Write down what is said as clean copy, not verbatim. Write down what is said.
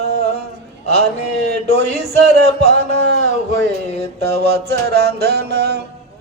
आणि डोही सरपान होय तवाच रांधण.